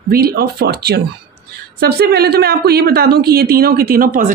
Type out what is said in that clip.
Wheel of Fortune. सबसे पहले तो मैं आपको ये बता दूं कि ये तीनों के तीनों पॉजिटिव।